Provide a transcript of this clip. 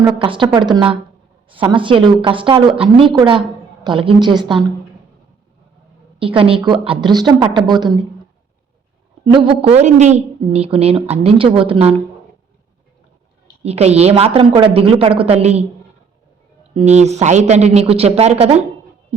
కష్టపడుతున్న సమస్యలు, కష్టాలు అన్నీ కూడా తొలగించేస్తాను. ఇక నీకు అదృష్టం పట్టబోతుంది. నువ్వు కోరింది నీకు నేను అందించబోతున్నాను. ఇక ఏమాత్రం కూడా దిగులు పడకు తల్లి. నీ సాయి తండ్రి నీకు చెప్పారు కదా.